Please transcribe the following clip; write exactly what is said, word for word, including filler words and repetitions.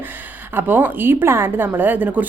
അപ്പോൾ ഈ പ്ലാന്റ് നമ്മൾ ഇതിനെക്കുറിച്ച്.